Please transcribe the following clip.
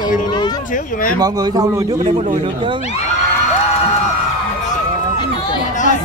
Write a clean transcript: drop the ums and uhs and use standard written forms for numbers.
Lùi xuống xíu giùm em. Thì mọi người sao lùi trước để mà lùi được chứ.